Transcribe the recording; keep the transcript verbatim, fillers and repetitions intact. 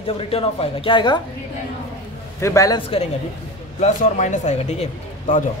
जब written of आएगा, क्या आएगा? फिर बैलेंस करेंगे अभी, प्लस और माइनस आएगा, ठीक है। तो आ जाओ।